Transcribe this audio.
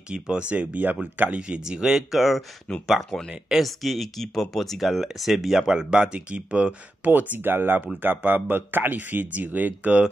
Équipe Serbie pour le qualifier direct, nous pas connaît. Est-ce que équipe Portugal Serbie pour battre équipe Portugal là pour le capable qualifier direct?